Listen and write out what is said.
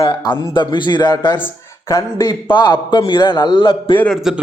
அந்த music directors கண்டிப்பாக அப்கமிங்கில் நல்ல பேர் எடுத்துட்டு.